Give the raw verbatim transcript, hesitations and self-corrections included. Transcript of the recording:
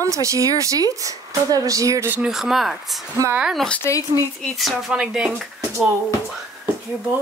Wat je hier ziet, dat hebben ze hier dus nu gemaakt. Maar nog steeds niet iets waarvan ik denk, wow, hierboven.